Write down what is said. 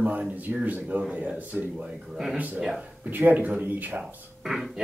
Mind is years ago they had a citywide garage sale. Yeah. But you had to go to each house.